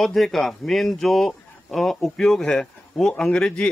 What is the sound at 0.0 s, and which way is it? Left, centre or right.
A man's voice, centre.